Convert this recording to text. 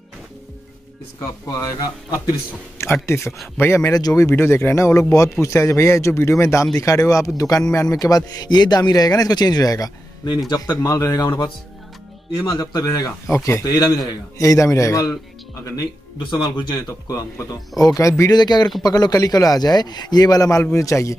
इसका आपको आएगा 3800। 3800। भैया मेरा जो भी वीडियो देख रहे हैं ना, वो लोग बहुत पूछते हैं भैया जो वीडियो में दाम दिखा रहे हो आप दुकान में आने के बाद ये दाम ही रहेगा ना, इसको चेंज हो जाएगा? नहीं नहीं, जब तक माल रहेगा हमारे पास, ये माल जब तक रहेगा। ओके। तो ये दाम ही रहेगा, यही दाम ही रहेगा। माल अगर नहीं दूसरा माल घुस जाए तो आपको हमको तो ओके। वीडियो देख के अगर पकड़ लो कल ही कल आ जाए ये वाला माल मुझे चाहिए।